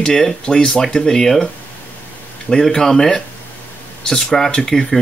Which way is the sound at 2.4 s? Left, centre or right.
Centre.